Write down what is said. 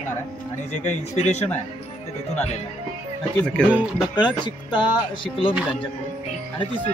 आहे आणि जे काही इन्स्पिरेशन आहे ते तिथून आलेलं आहे. नक्कीच. गुरु नकळत शिकता शिकलो मी त्यांच्याकडून आणि ती.